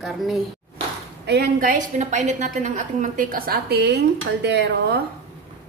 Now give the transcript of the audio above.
Karne. Ayan guys, pinapainit natin ang ating mantika sa ating kaldero.